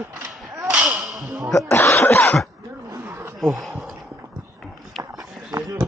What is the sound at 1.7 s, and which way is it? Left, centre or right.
Cough, left.